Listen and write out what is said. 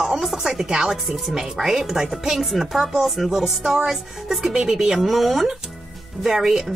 Almost looks like the galaxy to me, right? With like the pinks and the purples and the little stars. This could maybe be a moon. Very,